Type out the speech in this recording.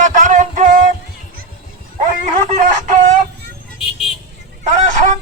জানেন যে ওই ইহুদি রাষ্ট্র তারা।